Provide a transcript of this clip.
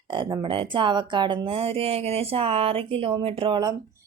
നമ്മുടെ ചാവക്കാട് നിന്ന് ഒരു ഏകദേശം 6 കിലോമീറ്ററോളം.